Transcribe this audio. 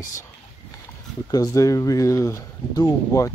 Because they will do what